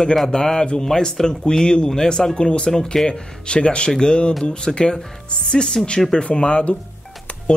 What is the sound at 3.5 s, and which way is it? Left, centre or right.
Speech, left.